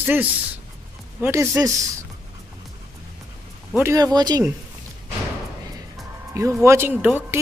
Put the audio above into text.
This? What is this? What you are watching? You are watching Dog.